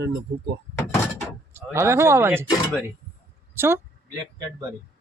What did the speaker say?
ભૂકો. હવે શું આવવાનું છે? કેડબરી. શું? Black Cadbury.